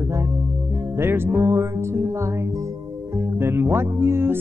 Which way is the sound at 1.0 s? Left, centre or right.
Right.